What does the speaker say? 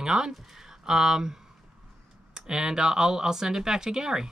On. And I'll send it back to Gary.